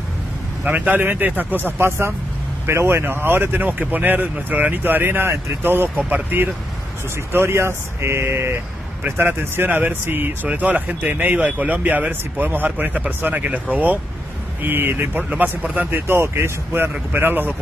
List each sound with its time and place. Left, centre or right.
0.7 s speech: right
7.3 s speech: right
14.6 s speech: right
15.1 s speech: right
15.9 s speech: right
17.1 s speech: right